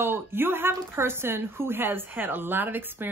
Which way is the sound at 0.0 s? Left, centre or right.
Right.